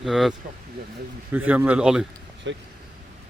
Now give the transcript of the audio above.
Evet. Çok güzel. Mükemmel, alayım. Çek.